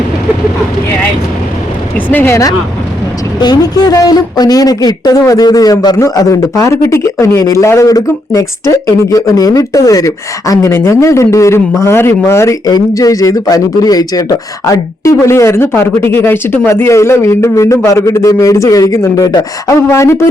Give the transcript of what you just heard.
ये है। इसमें है ना? എനിക്ക് ഏതായാലും ഒനിയനൊക്കെ ഇട്ടത് മതിയെന്ന് ഞാൻ പറഞ്ഞു. അതുകൊണ്ട് പാറുക്കുട്ടിക്ക് ഒനിയൻ ഇല്ലാതെ കൊടുക്കും, നെക്സ്റ്റ് എനിക്ക് ഒനിയൻ ഇട്ടത് തരും. അങ്ങനെ ഞങ്ങൾ രണ്ടുപേരും മാറി മാറി എൻജോയ് ചെയ്ത് പാനിപ്പൂരി കഴിച്ചു കേട്ടോ. അടിപൊളിയായിരുന്നു. പാറുക്കുട്ടിക്ക് കഴിച്ചിട്ട് മതിയായില്ല, വീണ്ടും വീണ്ടും പാറുക്കുട്ടി ദേ മേടിച്ച് കഴിക്കുന്നുണ്ട് കേട്ടോ. അപ്പൊ പാനിപ്പൂരി.